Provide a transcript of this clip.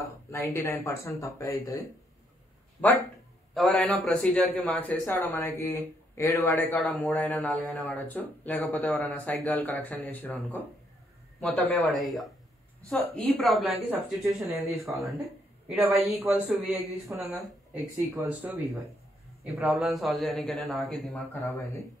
99% తప్పే అవుతుంది. బట్ ఎవరైనా ప్రొసీజర్కి మార్క్స్ వేస్తే ఆడ మనకి 7 పడే కాడ 3 అయినా 4 అయినా పడవచ్చు. లేకపోతే ఎవరైనా సైగ్గాలు కరెక్షన్ చేసారు అనుకో మొత్తమే పడాయి ఇక. సో ఈ ప్రాబ్లంకి సబ్స్టిట్యూషన్ ఏం తీసుకోవాలంటే ఇక్కడ y equals to VX తీసుకున్నాం కదా, X equals to VY. ఈ ప్రాబ్లం సాల్వ్ చేయడానికనే నాకే దిమాగ్ ఖరాబ్ అయింది.